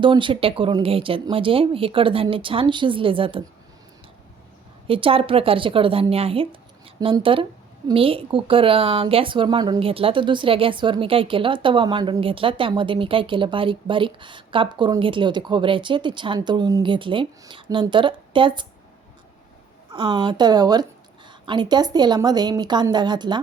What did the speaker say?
2 शिट्ट्या करून घ्यायच्यात, म्हणजे हे कडधान्य छान शिजले जातात. हे 4 प्रकारचे कडधान्य आहेत. नंतर मी कुकर गॅसवर मांडून घेतला, तर दुसऱ्या गॅसवर मी काय केलं, तवा मांडून घेतला. त्यामध्ये मी काय केलं, बारीक बारीक काप करून घेतले होते खोबऱ्याचे, ते छान तळून घेतले. नंतर त्याच तव्यावर आणि त्याच तेलामध्ये मी कांदा घातला.